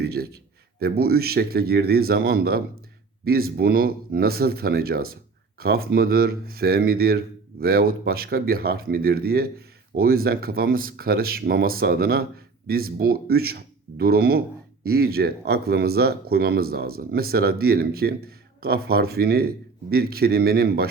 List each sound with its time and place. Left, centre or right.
0.0 s speech: right